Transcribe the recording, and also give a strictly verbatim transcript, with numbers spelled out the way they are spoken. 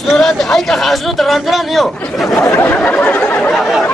Ranti, hayk'aq asnuta rantirani yo.